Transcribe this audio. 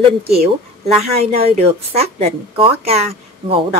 Linh Chiểu là hai nơi được xác định có ca ngộ độc.